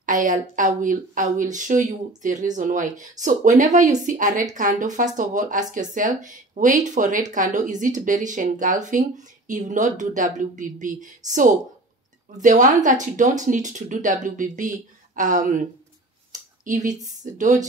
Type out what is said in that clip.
I will show you the reason why. So whenever you see a red candle, first of all, ask yourself, wait for red candle, is it bearish engulfing? If not, do WBB. So the one that you don't need to do WBB, if it's doji.